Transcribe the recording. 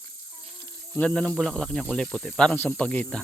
Ang ganda ng bulaklak niya, kulay puti. Parang sampagita.